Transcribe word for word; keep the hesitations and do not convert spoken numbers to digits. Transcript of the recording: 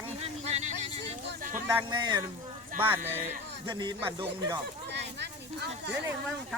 คนดังในบ้านในเพื่อนนี้บ้านดงพี่น้อง เดี๋ยวนี้มัน